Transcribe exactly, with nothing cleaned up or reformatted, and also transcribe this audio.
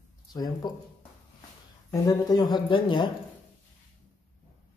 So, yan po. And then ito yung hagdan niya.